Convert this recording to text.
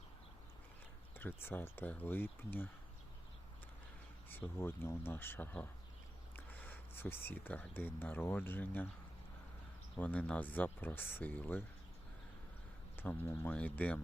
30 липня. Сьогодні у нашого сусіда день народження. Вони нас запросили, тому ми йдемо.